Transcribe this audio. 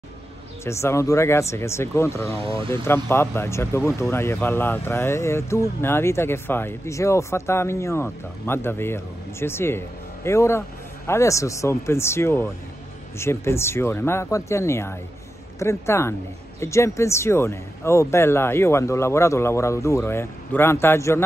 Ci stanno due ragazze che si incontrano dentro un pub, a un certo punto una gli fa all'altra: e tu nella vita che fai? Dice: ho fatto la mignotta. Ma davvero? Dice: sì. E ora? Adesso sto in pensione. Dice: in pensione? Ma quanti anni hai? 30 anni. E già in pensione? Oh bella, io quando ho lavorato ho lavorato duro, eh. Durante la giornata.